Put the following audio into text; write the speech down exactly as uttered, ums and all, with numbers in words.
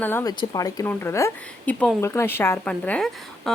வச்சு படைக்கணுன்றதை இப்போ உங்களுக்கு நான் ஷேர் பண்ணுறேன்.